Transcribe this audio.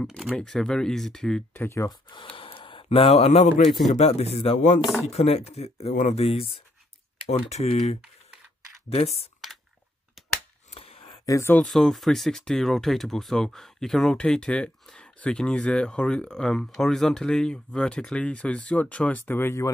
It makes it very easy to take it off. Now, another great thing about this is that once you connect one of these onto this, it's also 360 rotatable, so you can rotate it, so you can use it horizontally, vertically, so it's your choice the way you want.